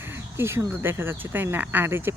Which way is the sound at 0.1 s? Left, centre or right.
Right.